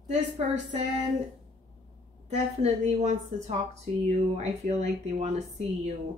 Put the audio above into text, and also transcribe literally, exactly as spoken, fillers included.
This person definitely wants to talk to you. I feel like they want to see you.